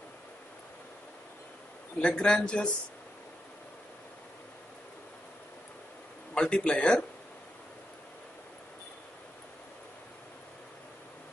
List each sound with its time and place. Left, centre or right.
2.0 s a man's voice: centre
6.3 s a man's voice: centre